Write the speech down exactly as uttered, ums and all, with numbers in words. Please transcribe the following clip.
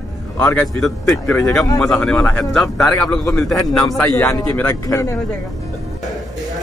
और guys video देखते रहिएगा, मजा होने वाला है। जब डायरेक्ट आप लोगों को मिलते हैं नामसाई यानी कि मेरा घर। नहीं, नहीं हो जाएगा।